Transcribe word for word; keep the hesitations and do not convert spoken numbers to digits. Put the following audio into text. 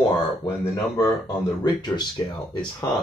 When the number on the Richter scale is high.